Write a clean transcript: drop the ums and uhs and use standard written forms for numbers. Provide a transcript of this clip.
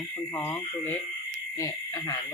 คนท้องตัวเล็ก เนี่ย อาหาร